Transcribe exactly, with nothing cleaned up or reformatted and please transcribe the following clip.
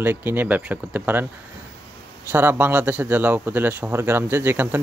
কিনে ব্যবসা করতে পারেন। সারা বাংলাদেশের জেলা, উপজেলা, শহর, গ্রাম যে যেখান থেকে।